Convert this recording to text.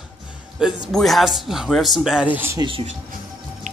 We have some bad issues.